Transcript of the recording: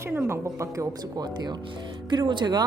하시는 방법밖에 없을 것 같아요. 그리고 제가